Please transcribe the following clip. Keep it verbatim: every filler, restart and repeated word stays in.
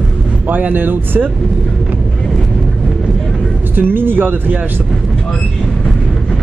Ouais, il y en a un autre site. C'est une mini gare de triage, ça.